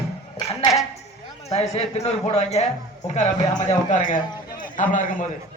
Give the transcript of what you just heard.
அண்ணன் தயவு செய்து திருநூறு போடுவாங்க. உட்கார, அப்படி அமைதியா உட்காருங்க. அப்படிலாம் இருக்கும்போது.